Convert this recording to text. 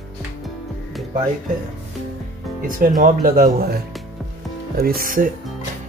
ये पाइप है, इसमें नॉब लगा हुआ है। अब इससे।